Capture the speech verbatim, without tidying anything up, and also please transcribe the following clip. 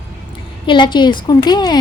ఇలా చేసుకుంటే.